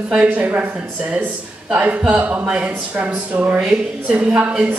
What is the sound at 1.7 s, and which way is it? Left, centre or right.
Speech, right.